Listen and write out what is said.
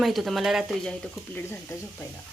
माहीत होतं मला रात्री जे आहे तो खूप लेट झालं होतं झोपायला.